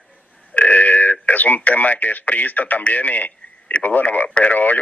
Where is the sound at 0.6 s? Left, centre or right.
Left.